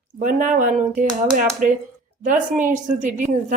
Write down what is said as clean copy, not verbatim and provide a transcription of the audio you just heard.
બનાવવાનું છે. હવે આપણે 10 મિનિટ સુધી.